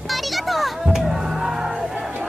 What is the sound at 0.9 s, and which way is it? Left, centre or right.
Music, centre.